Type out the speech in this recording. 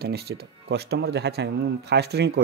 ନିଶ୍ଚିତ କଷ୍ଟମର ଯାହା ଚାହିଁବେ, ମୁଁ ଫାଷ୍ଟରୁ ହିଁ।